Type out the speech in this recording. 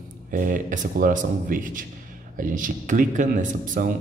essa coloração verde. A gente clica nessa opção.